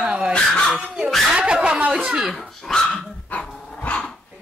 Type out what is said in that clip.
Молодец. Ну-ка помолчи.